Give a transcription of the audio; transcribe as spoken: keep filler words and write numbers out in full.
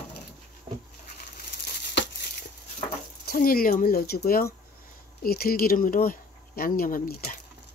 천일염을 넣어주고요. 이게 들기름으로 양념합니다.